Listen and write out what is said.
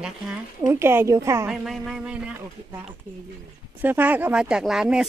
นะคะ อุ้ยแก่อยู่ค่ะ ไม่ไม่ไม่ไม่นะโอเคตาโอเคอยู่ เสื้อผ้าก็มาจากร้านแม่